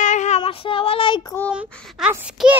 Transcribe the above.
আসসালামু আলাইকুম। আজকে।